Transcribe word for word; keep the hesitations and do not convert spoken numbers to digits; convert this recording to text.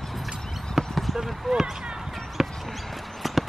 Seven four.